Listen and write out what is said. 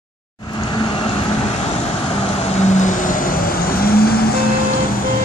(no speech)